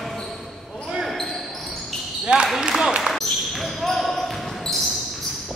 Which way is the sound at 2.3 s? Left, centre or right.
Right.